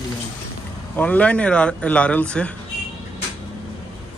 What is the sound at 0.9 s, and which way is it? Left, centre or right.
Speech, centre.